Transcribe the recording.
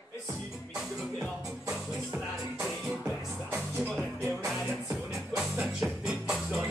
E sì, mi dicono che no, troppo estranei in testa. Ci vorrebbe una reazione a questa gente disonesta.